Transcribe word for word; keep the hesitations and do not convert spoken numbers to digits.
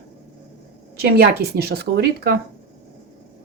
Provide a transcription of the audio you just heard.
Чим якісніша сковорідка,